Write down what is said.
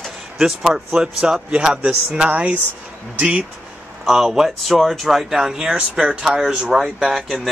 This part flips up. You have this nice, deep wet storage right down here. Spare tires right back in there.